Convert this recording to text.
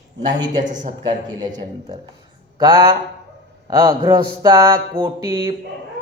नाही त्याचा सत्कार केल्याच्या नंतर. का गृहस्था कोटी.